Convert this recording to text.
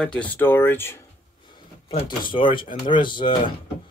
Plenty of storage, and there is a